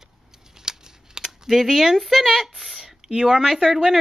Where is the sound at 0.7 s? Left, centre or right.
Centre.